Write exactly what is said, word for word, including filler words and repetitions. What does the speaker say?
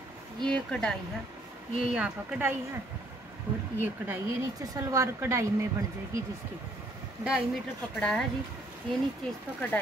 ये कढ़ाई है, ये यहाँ पर कढ़ाई है और ये कढ़ाई, ये नीचे सलवार कढ़ाई में बन जाएगी जिसकी ढाई मीटर कपड़ा है जी। ये नीचे इस पर कढ़ाई।